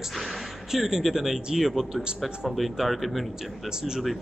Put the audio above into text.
Here you can get an idea of what to expect from the entire community, and there's usually